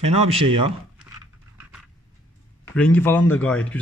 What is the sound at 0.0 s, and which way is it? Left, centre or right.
Speech, centre.